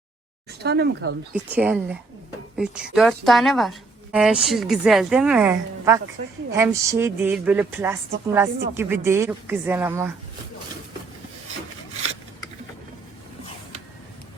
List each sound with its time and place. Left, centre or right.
0.6 s speech: right
1.3 s a woman's voice: centre